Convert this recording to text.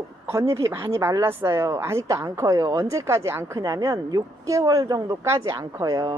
겉잎이 많이 말랐어요. 아직도 안 커요. 언제까지 안 크냐면 6개월 정도까지 안 커요.